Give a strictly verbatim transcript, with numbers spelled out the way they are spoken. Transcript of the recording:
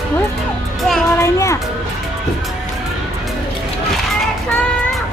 เฮ้ยตัวอะไรเนี่ย